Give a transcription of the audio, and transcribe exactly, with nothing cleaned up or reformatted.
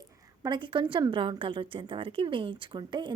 మనకి కొంచెం brown colour వచ్చేంత వరకు వేయించుకుంటే.